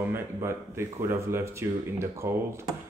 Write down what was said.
But they could have left you in the cold.